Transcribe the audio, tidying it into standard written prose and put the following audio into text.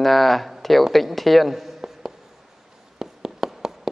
Thiệu Tịnh Thiên.